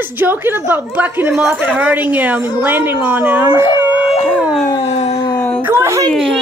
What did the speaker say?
Just joking about bucking him off and hurting him and landing on him. Oh, go ahead.